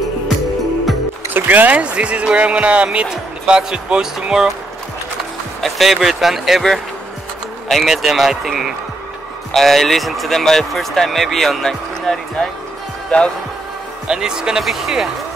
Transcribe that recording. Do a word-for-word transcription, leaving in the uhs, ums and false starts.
So guys, this is where I'm gonna meet the Backstreet Boys tomorrow. My favorite band ever. I met them, I think, I listened to them by the first time maybe on nineteen ninety-nine, two thousand, and it's gonna be here.